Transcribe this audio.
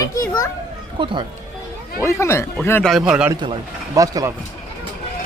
কি গো? কোথায়? ওইখানে, ওখানে ড্রাইভার গাড়ি চালায়, বাস চালাবে।